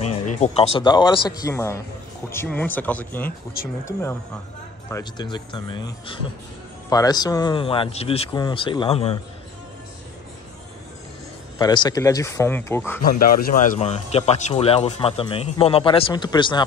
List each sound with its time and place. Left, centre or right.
0.0 s music: left
0.4 s speech: left
11.5 s speech: centre
13.2 s speech: left